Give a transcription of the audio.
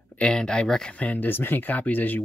And I recommend as many copies as you